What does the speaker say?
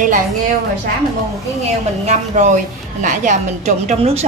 Đây là nghêu, hồi sáng mình mua một cái nghêu mình ngâm rồi, nãy giờ mình trụng trong nước.